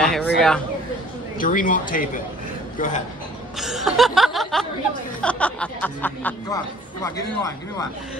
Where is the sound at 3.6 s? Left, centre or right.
Centre.